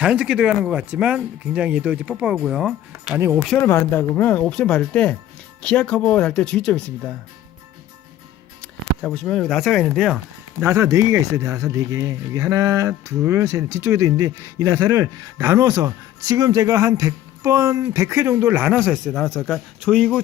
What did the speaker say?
자연스럽게 들어가는 것 같지만 굉장히 얘도 이제 뻑뻑하고요. 만약에 옵션을 바른다 그러면 옵션 바를 때 기아 커버 달 때 주의점이 있습니다. 자, 보시면 여기 나사가 있는데요. 나사 4개가 있어요. 나사 4개. 여기 하나, 둘, 셋. 뒤쪽에도 있는데 이 나사를 나눠서 지금 제가 한 100번, 100회 정도를 나눠서 했어요. 나눠서. 그러니까 조이고.